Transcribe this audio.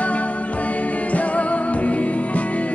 Blame it on me.